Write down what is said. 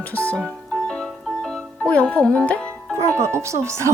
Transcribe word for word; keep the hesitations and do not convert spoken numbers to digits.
쳤어. 어, 양파 없는데? 그러니까 없어 없어.